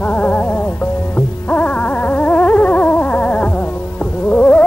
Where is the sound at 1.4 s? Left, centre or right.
Centre.